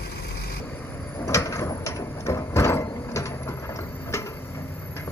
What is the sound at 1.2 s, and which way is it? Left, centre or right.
Sliding door, left.